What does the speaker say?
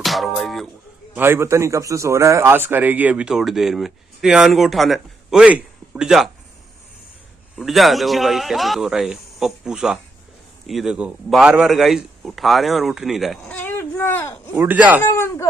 उठा रहा हूँ गाइस। भाई पता नहीं कब से सो रहा है, आज करेगी अभी थोड़ी देर में। रियान को उठाना है। ओए उठ जा उठ जा। देखो गाइस कैसे सो रहा है ये पप्पू सा। ये देखो बार बार गाइस उठा रहे हैं और उठ नहीं रहा है। उठ जा।